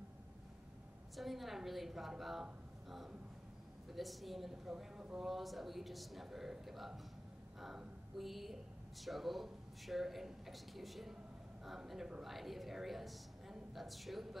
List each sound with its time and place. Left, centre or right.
1.1 s a woman's voice: centre
3.9 s a woman's voice: centre